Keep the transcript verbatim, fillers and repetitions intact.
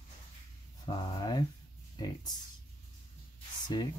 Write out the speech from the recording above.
Five, eight, six.